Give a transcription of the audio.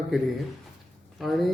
केली आहे आणि.